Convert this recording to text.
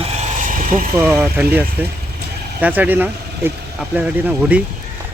खूप थंडी असते. त्यासाठी ना एक आपल्यासाठी ना हुडी.